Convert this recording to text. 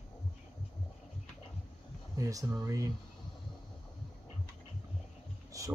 There's the Marine. So.